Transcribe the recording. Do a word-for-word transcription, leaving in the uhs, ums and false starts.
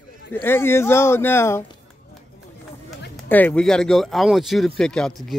You're eight years old now. Hey, we gotta go. I want you to pick out the gift.